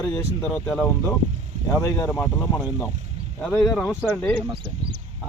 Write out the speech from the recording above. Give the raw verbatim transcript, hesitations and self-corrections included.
చేసిన తర్వాత ఎలా ఉందో యాదయ్య గారి మాటల్లో మనం విందాం. యాదయ్య గారు నమస్తే అండి. నమస్తే.